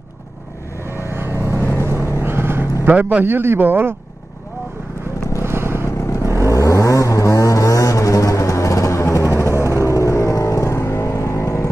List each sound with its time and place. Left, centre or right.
0.9 s vehicle: right
2.9 s a man's voice: centre
5.4 s vehicle: right
6.5 s vehicle: left